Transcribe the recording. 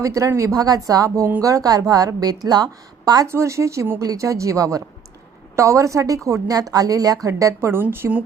महावितरण विभागाचा भोंगळ कारभार बेतला 5 वर्षीय चिमुकलीच्या जीवावर. टॉवरसाठी खोदण्यात आलेल्या खड्ड्यात पडून.